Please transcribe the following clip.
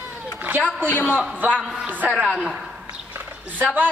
Дякуємо вам за ранок. За